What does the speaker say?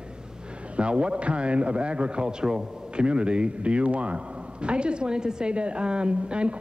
Now, what kind of agricultural community do you want? I just wanted to say that I'm